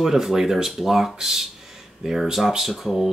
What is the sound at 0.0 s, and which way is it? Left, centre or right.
Speech, centre.